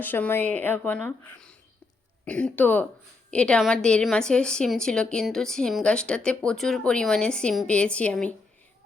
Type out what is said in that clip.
সময় এখনও। তো এটা আমার 1.5 মাসের সিম ছিল, কিন্তু সিম গাছটাতে প্রচুর পরিমাণে সিম পেয়েছি আমি।